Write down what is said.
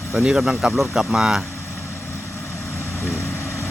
ตอนนี้กำลังกลับรถกลับมา นี่